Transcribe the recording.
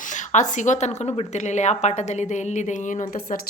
ಅದು ಸಿಗೋ ತನಕನೂ ಬಿಡ್ತಿರ್ಲಿಲ್ಲ. ಯಾವ ಪಾಠದಲ್ಲಿದೆ, ಎಲ್ಲಿದೆ, ಏನು ಅಂತ ಸರ್ಚ್.